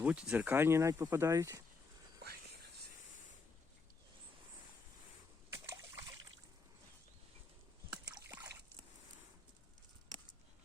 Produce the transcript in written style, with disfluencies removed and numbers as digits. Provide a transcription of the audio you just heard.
Дзеркальні навіть попадають.